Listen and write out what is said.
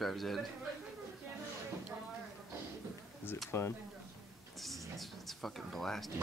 Driver's ed. Is it fun? It's fucking blasty.